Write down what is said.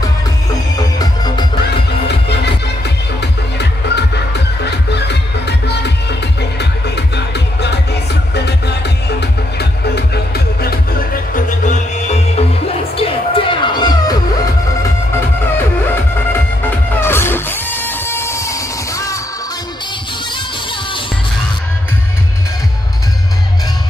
Let's get down.